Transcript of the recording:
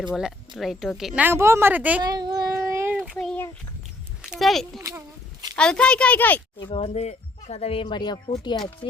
போல. Right, okay, நாங்கள் போவோம் மருதி. சரி, அது காய் காய் காய். இப்போ வந்து கதவையும் படியாக பூட்டியாச்சு.